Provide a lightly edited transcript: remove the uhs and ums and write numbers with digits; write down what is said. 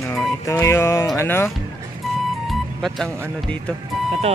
No, ito yung ano. Ba't ang ano dito? Ito.